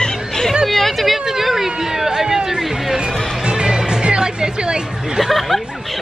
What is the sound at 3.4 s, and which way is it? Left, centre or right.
Music, right.